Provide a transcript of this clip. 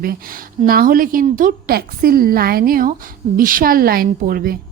না হলে কিন্তু ট্যাক্সির লাইনেও বিশাল লাইন পড়বে।